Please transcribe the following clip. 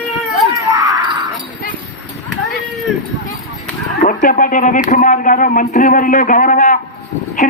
గొట్టిపాటి రవికుమార్ గారు మంత్రివర్యులు గౌరవ.